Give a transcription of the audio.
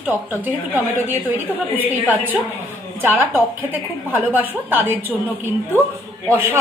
টক টক, যেহেতু টমেটো দিয়ে তৈরি, তোমরা বুঝতেই পারছো। যারা টক খেতে খুব ভালোবাসো তাদের জন্য কিন্তু।